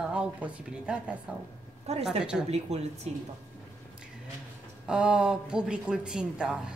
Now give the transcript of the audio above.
Au posibilitatea sau Care este publicul țintă? Publicul țintă.